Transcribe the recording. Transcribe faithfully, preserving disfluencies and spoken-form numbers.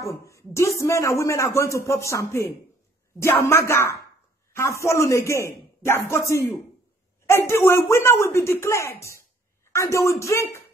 These men and women are going to pop champagne. Their MAGA have fallen again. They have gotten you. And the, a winner will be declared. And they will drink.